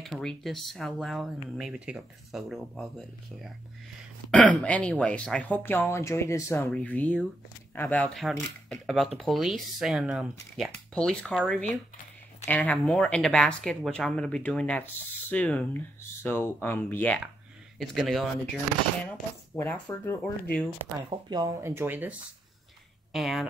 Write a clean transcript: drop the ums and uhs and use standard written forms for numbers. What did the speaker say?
I can read this out loud and maybe take a photo of it. So yeah. Anyways, I hope y'all enjoyed this review about the police and yeah, police car review. And I have more in the basket, which I'm gonna be doing that soon. So yeah, it's gonna go on the Jeremy's channel. But without further ado, I hope y'all enjoy this. And